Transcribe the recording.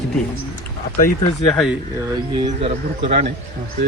किती? आता इथं जे आहे हे जरा बुरकं रान आहे. ते.